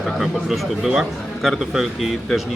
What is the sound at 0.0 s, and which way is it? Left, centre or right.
A man's voice, centre.